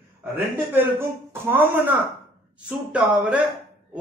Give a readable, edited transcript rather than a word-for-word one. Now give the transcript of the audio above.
ரெண்டு பேருக்கும் காமனா சூட் ஆகிற.